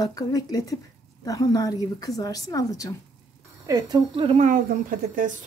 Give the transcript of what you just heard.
Dakika bekletip daha nar gibi kızarsın, alacağım. Evet, tavuklarımı aldım. Patates,